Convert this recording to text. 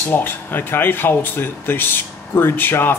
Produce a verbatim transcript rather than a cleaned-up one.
Slot. Okay, it holds the, the screwed shaft.